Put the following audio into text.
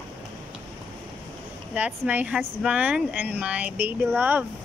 That's my husband and my baby love.